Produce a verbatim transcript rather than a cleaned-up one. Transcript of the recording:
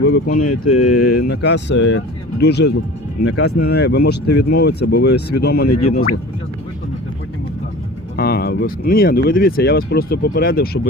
Ви виконуєте наказ е, дуже зло. Наказ не ви можете відмовитися, бо ви свідомо не дійсно зло. Спочатку виконати, потім оскаржити. А, ви ні, ну ви дивіться, я вас просто попередив, щоб.